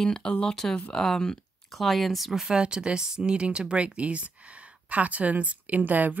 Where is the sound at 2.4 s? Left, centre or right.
Right.